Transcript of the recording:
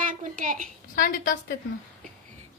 कुठे? सांडीत असतेत ना.